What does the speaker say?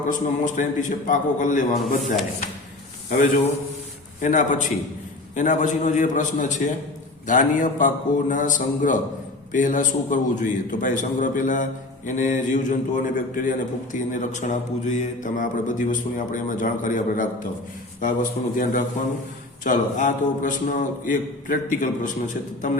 પ્રશ્ન most IMP છે, પાકો કરી લેવાનો બધાએ. હવે જો એના પછીનો જે પ્રશ્ન છે, ધાન્ય પાકોના સંગ્રહ પહેલા શું કરવું જોઈએ? તો ભાઈ, સંગ્રહ પહેલા એને જીવજંતુ અને બેક્ટેરિયા અને ફૂગથી એને રક્ષણ આપવું જોઈએ. તમે આપણે બધી વસ્તુની આપણે એમાં જાણકારી આપણે રાખતા હોય, તો આ વસ્તુનું ધ્યાન રાખવાનું. ચાલો, આ તો પ્રશ્ન એક પ્રેક્ટિકલ પ્રશ્ન છે, તો તમને.